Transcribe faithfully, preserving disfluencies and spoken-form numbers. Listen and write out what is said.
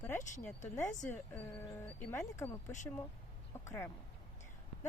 Заперечення, то не з е, іменниками пишемо окремо.